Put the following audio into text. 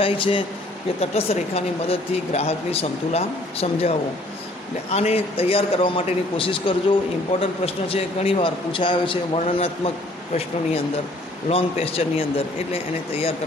છે કે તટસ્થ રેખાની મદદથી ગ્રાહકની સમતુલા સમજાવો. એટલે આને તૈયાર કરવા માટેની કોશિશ કરજો. ઇમ્પોર્ટન્ટ પ્રશ્ન છે, ઘણીવાર પૂછાયો છે વર્ણનાત્મક પ્રશ્નોની અંદર, લોંગ ક્વેશ્ચનની અંદર, એટલે એને તૈયાર.